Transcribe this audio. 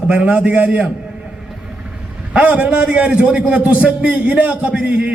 ഭരണാധികാരിയാണ്. ആ ഭരണാധികാരി ചോദിക്കുന്ന തുസല്ലി ഇലാ ഖബരിഹി.